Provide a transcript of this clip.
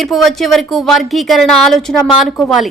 తీర్పు వచ్చే వరకు వర్గీకరణ ఆలోచన మానుకోవాలి.